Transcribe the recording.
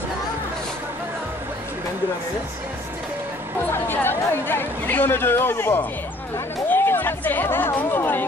맨드라미에요? 시원해져요, 이거 봐.